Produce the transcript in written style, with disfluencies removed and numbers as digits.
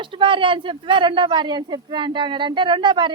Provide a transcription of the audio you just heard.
First భార్య అని చెప్తే రెండో భార్య అని చెప్తే అంటున్నాడు. అంటే రెండో భార్య.